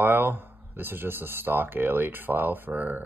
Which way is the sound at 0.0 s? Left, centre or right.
Right.